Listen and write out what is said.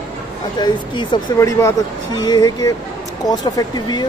अच्छा, इसकी सबसे बड़ी बात अच्छी ये है कि कॉस्ट इफेक्टिव भी है।